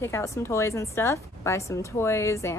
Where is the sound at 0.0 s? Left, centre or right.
Centre.